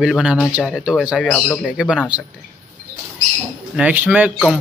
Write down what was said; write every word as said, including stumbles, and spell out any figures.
बनाना चाह रहे हैं तो वैसा भी आप लोग लेके बना सकते हैं। नेक्स्ट में।